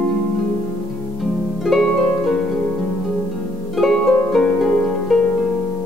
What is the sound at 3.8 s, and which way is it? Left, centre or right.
Harp, centre.